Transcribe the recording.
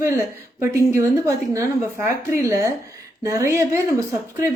இல்லை. பட் இங்கே வந்து பார்த்தீங்கன்னா நம்ம ஃபேக்ட்ரியில் நிறைய பேர் நம்ம சப்ஸ்கிரைபர்.